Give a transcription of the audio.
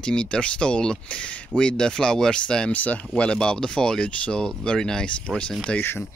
Centimeters tall, with the flower stems well above the foliage, so very nice presentation.